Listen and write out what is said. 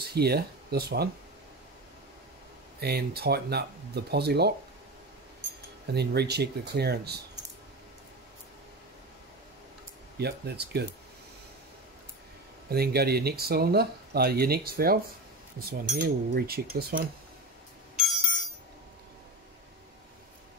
Here, this one, and tighten up the Posi-Lock and then recheck the clearance. Yep, that's good. And then go to your next cylinder, your next valve. This one here, we'll recheck this one.